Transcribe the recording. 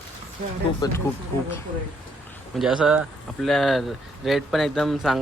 खूपच खूप खूप म्हणजे असं आपल्या रेट पण एकदम चांगला.